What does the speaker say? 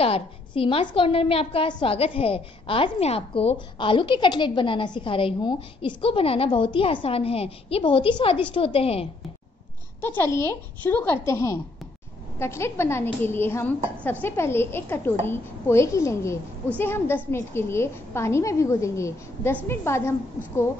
नमस्कार, सीमास कॉर्नर में आपका स्वागत है। आज मैं आपको आलू के कटलेट बनाना सिखा रही हूँ। इसको बनाना बहुत ही आसान है, ये बहुत ही स्वादिष्ट होते हैं। तो चलिए शुरू करते हैं। कटलेट बनाने के लिए हम सबसे पहले एक कटोरी पोहे की लेंगे। उसे हम 10 मिनट के लिए पानी में भिगो देंगे। 10 मिनट बाद हम उसको